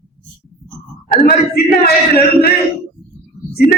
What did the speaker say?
அது மாதிரி சின்ன வயசுல இருந்து சின்ன